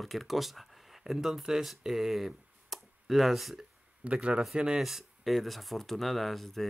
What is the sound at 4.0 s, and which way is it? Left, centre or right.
Speech, right.